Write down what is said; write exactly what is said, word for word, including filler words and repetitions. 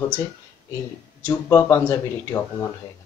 হচ্ছে এই জুব্বা পাঞ্জাবির একটি অপমান হয়ে গেল।